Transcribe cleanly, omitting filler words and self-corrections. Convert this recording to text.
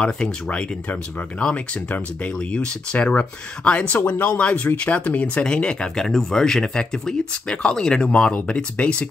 Of things right in terms of ergonomics, in terms of daily use, etc. And so when Null Knives reached out to me and said, hey, Nick, I've got a new version, effectively, they're calling it a new model, but it's basically